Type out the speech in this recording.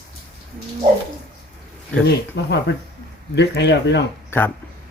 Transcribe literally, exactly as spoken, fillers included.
เดี๋ยวนี้มาหอดเพิ่นดึกให้แล้วพี่น้อง ครับ